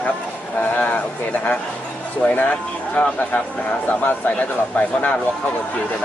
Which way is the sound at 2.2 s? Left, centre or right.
Left.